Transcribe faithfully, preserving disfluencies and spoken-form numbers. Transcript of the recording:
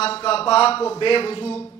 का पाक को बेवुज़ू।